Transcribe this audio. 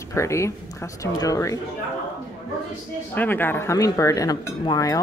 Pretty costume jewelry. I haven't got a hummingbird in a while.